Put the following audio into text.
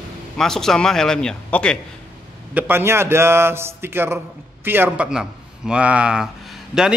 Masuk sama helmnya. Oke, depannya ada stiker VR46. Wah, dan